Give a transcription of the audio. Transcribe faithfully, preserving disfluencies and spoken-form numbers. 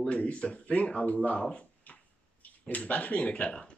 Least, the thing I love is the battery indicator.